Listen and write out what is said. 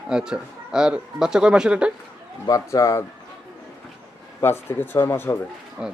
আচ্ছা, আর বাচ্চা কয় মাসের এটা? বাচ্চা 5 থেকে 6 মাস হবে।